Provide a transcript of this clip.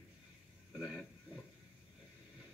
But I have.